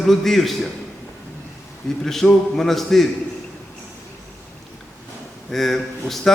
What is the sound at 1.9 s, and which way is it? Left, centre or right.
Speech, centre.